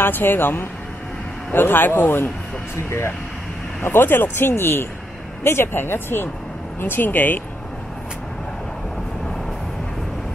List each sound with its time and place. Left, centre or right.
0.0 s speech: left
3.8 s speech: left